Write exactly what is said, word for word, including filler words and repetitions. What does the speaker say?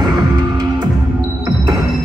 (no speech)